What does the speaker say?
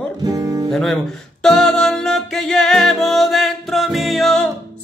De nuevo. Todo lo que llevo dentro mío.